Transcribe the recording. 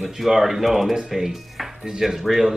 But you already know on this page, it's just real.